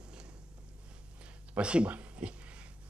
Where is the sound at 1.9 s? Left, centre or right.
Right.